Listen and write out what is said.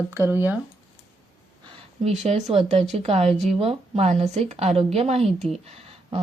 करूया. विषय: स्वतःची काळजी व मानसिक आरोग्य माहिती.